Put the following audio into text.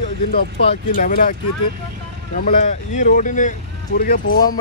ഇതിന്റെ ഒപ്പാക്കി ലെവലാക്കിയിട്ട് നമ്മളെ ഈ റോഡിന് കുറുകെ പോകാൻ.